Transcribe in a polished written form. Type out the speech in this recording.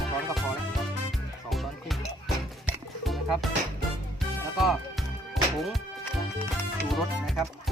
ช้อนก็พอแล้ว2 ช้อนครึ่ง นะครับ แล้วก็ ผงชูรสนะครับ